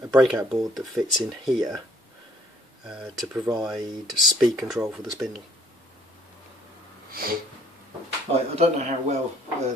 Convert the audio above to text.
A breakout board that fits in here to provide speed control for the spindle. Right, I don't know how well